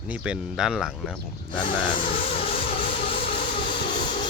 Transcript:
นี่เป็นด้านหลังนะครับผมด้านหน้ามี